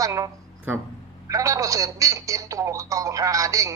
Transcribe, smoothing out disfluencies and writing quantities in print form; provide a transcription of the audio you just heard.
ฟังเนาะ ครับ ข้างล่างประเสริฐวิ่งเจ็ดตัวเข้าห้าเด้ง